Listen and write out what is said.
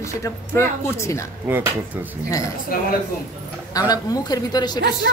সেটা প্রয়োগ করছি না। প্রয়োগ করতেছি। হ্যাঁ, আমরা মুখের ভিতরে সেটা।